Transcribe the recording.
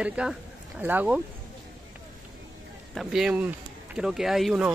Cerca al lago. También creo que hay unos